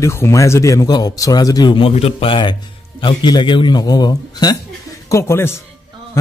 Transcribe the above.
সোমাই যদি এনেকুৱা অপ্সৰা যদি ৰুমৰ ভিতৰত পায়, আৰু কি লাগে বুলি নকওঁ বাৰু। ক কলেজ।